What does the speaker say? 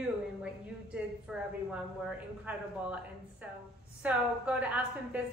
And what you did for everyone were incredible. And so go to AspenBiz.